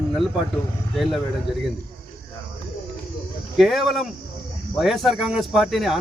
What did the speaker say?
నెలల పాటు జైల్లో వేయడం జరిగింది. కేవలం వైఎస్ఆర్ కాంగ్రెస్ పార్టీని.